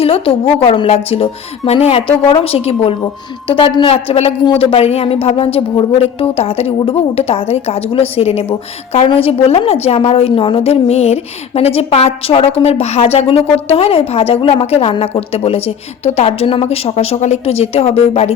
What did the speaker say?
তবুও গরম লাগছিল, মানে এত গরম সে কি বলবো। তো তার জন্য রাত্রেবেলা ঘুমোতে পারিনি। আমি ভাবলাম যে ভোর ভোর একটু তাড়াতাড়ি উঠবো, উঠে তাড়াতাড়ি কাজগুলো সেরে নেব। কারণ ওই যে বললাম না যে আমার ওই ননদের মেয়ের মানে যে 5-6 রকমের ভাজাগুলো করতে হয় না, ওই ভাজাগুলো আমাকে রান্না করতে বলেছে। তো তার জন্য আমাকে সকাল সকাল একটু যেতে হবে ওই বাড়ি।